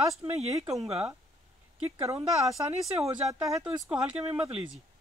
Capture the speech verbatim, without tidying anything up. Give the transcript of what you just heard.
Last में यही कहूँगा कि करौंदा आसानी से हो जाता है तो इसको हल्के में मत लीजिए।